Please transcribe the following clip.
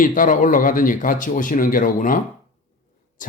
따라 올라가더니 같이 오시는 게로구나.